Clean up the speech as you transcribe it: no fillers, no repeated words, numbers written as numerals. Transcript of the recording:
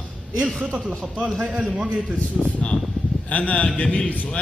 إيه الخطط اللي حطها الهيئة لمواجهة السوق السوداء؟ أنا جميل سؤال.